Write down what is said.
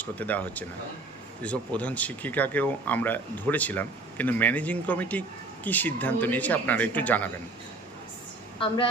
করতে দেওয়া হচ্ছে না। যেসব প্রধান শিক্ষিকাকেও আমরা ধরেছিলাম, কিন্তু ম্যানেজিং কমিটি কী সিদ্ধান্ত নিয়েছে আপনারা একটু জানাবেন। আমরা।